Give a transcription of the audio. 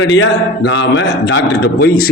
உடனடியாக நாம் டாக்டர்கிட்ட போய்.